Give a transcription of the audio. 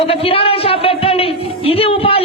ఒక కిరాణా షాప్ పెట్టండి. ఇది ఉపాధి.